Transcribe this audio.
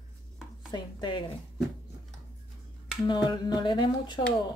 Se integre. No le dé mucho.